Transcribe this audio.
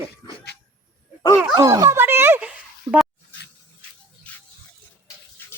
ও বাবা রে।